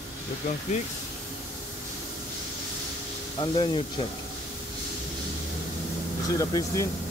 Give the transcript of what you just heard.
You can fix and then you check. You see the piston?